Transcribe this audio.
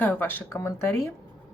Чекаю ваші коментарі.